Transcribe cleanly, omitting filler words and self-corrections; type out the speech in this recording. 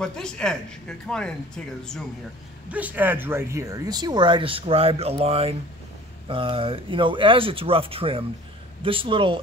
But this edge, come on in and take a zoom here. This edge right here, you can see where I described a line, you know, as it's rough trimmed, this little